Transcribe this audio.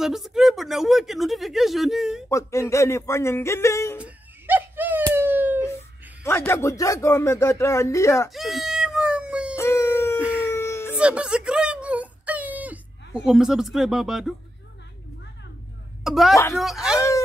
Subscribe na uweke notification. Kwa kengele fanya ngele. Wacha kucheka, wamekatalia. Subscribe. Wamesubscribe bado? Bado.